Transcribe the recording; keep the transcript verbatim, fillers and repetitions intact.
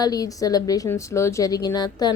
ఈద్ సెలబ్రేషన్స్లో జరిగిన తన.